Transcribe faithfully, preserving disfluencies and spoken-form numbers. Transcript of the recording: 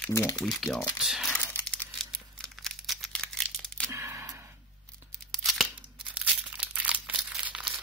what we've got.